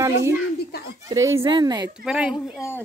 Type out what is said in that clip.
Ali, três é neto. Peraí.